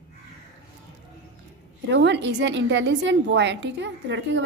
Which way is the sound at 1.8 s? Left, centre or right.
Right.